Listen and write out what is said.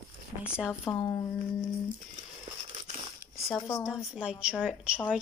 My cell phones like charger.